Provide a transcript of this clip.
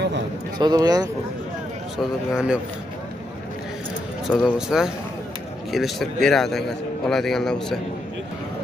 Savdo bo'lgani yo'q. Savdo bo'lgani yo'q. Savdo bo'lsa kelishtirib beradi agar oladiganlar bo'lsa.